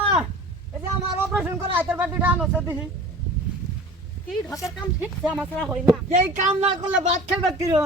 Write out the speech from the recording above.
এই যে আমার অপারেশন করে হাতের বাটিটা আনো দেখি। কি ঢকের কাম ঠিক আমার ছাড়া হয় না। এই কাম না করলে ভাত খাইবা কিরম?